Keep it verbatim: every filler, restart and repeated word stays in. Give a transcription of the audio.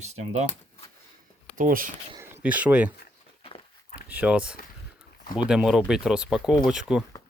Да? Тож, пішли. Зараз будемо робити розпаковочку.